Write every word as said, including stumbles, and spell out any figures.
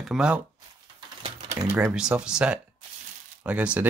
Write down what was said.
Them out and grab yourself a set. Like I said,